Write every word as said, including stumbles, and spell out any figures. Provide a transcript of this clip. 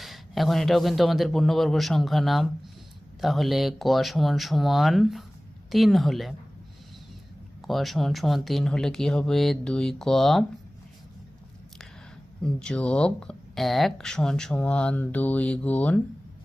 এখন এটাও কিন্তু আমাদের পূর্ণবর্গ সংখ্যা না, তাহলে ক সমান সমান তিন হলে, ক সমান সমান তিন হলে কি হবে? দুই ক যোগ এক সমান সমান দুই গুণ।